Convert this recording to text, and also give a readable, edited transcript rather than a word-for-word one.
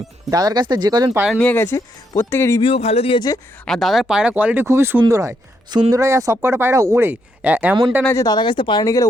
দাদার কাছ থেকে যে কজন পায়রা নিয়ে গেছে প্রত্যেকে রিভিউ ভালো দিয়েছে। আর দাদার পায়রা কোয়ালিটি খুবই সুন্দর হয়, সুন্দর হয়। আর সব কটা পায়রা ওড়ে, এমনটা না যে দাদার কাছ থেকে পায়রা নিয়ে গেলে।